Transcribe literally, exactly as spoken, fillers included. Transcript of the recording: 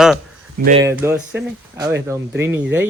ને દોસ્ત છે ને આવે તો આમ ત્રીની જાય.